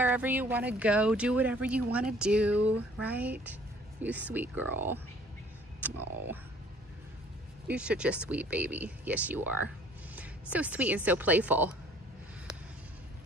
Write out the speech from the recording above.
Wherever you want to go, do whatever you want to do, right? You sweet girl. Oh, you're such a sweet baby. Yes, you are. So sweet and so playful.